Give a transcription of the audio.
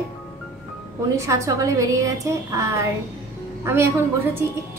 উনি সাত সকালে বেরিয়ে গেছে, আর আমি এখন বসেছি একটু।